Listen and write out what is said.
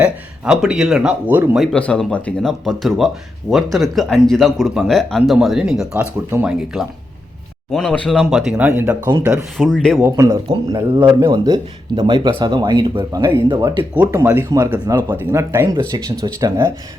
அப்படி இல்லைன்னா ஒரு மை பிரசாதம் பார்த்தீங்கன்னா 10 ரூபா, ஒருத்தருக்கு 5 தான் கொடுப்பாங்க. அந்த மாதிரி நீங்கள் காசு கொடுத்தும் வாங்கிக்கலாம். போன வருஷம்லாம் பார்த்தீங்கன்னா இந்த counter full day ஓப்பனில் இருக்கும். எல்லாருமே வந்து இந்த மை பிரசாதம் வாங்கிட்டு போயிருப்பாங்க. இந்த வாட்டி கூட்டம் அதிகமாக இருக்கிறதுனால பார்த்தீங்கன்னா டைம் ரெஸ்ட்ரிக்ஷன்ஸ் வச்சுட்டாங்க.